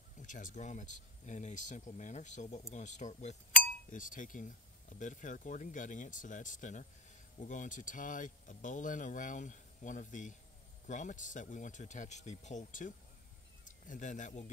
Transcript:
which has grommets, in a simple manner. So what we're going to start with is taking a bit of paracord and gutting it so that it's thinner. We're going to tie a bowline around one of the grommets that we want to attach the pole to, and then that will